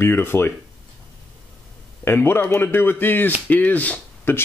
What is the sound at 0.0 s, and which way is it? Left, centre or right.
Speech, left.